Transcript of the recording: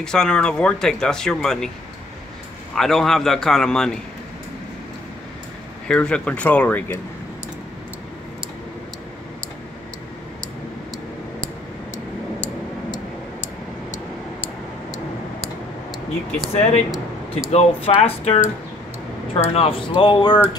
600 on a Vortech, that's your money. I don't have that kind of money. Here's the controller again. You can set it to go faster, turn off slower,